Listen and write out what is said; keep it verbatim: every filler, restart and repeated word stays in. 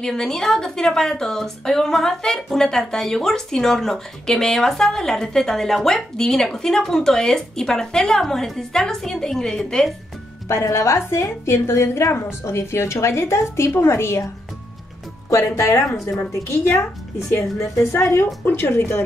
Bienvenidos a Cocina para Todos. Hoy vamos a hacer una tarta de yogur sin horno que me he basado en la receta de la web divina cocina punto es y para hacerla vamos a necesitar los siguientes ingredientes. Para la base, ciento diez gramos o dieciocho galletas tipo María, cuarenta gramos de mantequilla y, si es necesario, un chorrito de